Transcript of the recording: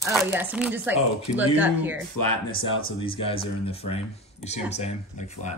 Oh, yes, we can just like Oh, can look up here. Flatten this out so these guys are in the frame? You see what I'm saying? Like flatten.